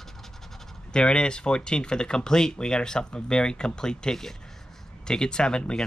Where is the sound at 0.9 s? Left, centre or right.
Left.